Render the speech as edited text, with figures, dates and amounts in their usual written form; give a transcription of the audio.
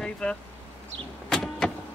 Over.